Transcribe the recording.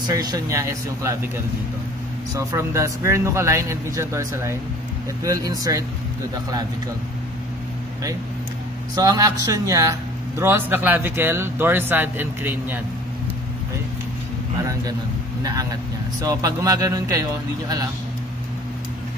Insertion niya is yung clavicle dito. So from the superior nuchal line and median dorsal line, it will insert to the clavicle. Okay? So ang action niya, draws the clavicle dorsad and craniad. Okay? Parang ganun. Inaangat niya. So pag gumaganon kayo, hindi nyo alam.